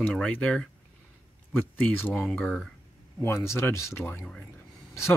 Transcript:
On the right there, with these longer ones that I just had lying around. So.